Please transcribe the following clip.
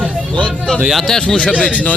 No ja też muszę być, no.